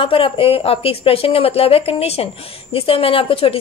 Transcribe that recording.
पर आपकी एक्सप्रेशन का मतलब है कंडीशन। जिस तरह मैंने आपको छोटी